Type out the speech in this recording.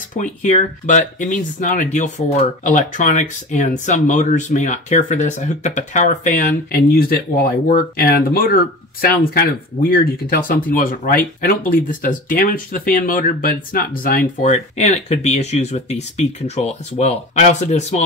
Point here, but it means it's not ideal for electronics, and some motors may not care for this. I hooked up a tower fan and used it while I worked, and the motor sounds kind of weird. You can tell something wasn't right. I don't believe this does damage to the fan motor, but it's not designed for it, and it could be issues with the speed control as well. I also did a small